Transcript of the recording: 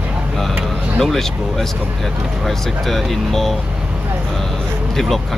knowledgeable as compared to the private sector in more developed countries.